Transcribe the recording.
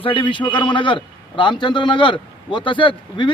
Society, Vishwakarma नगर, रामचंद्र नगर व तसेच विविध.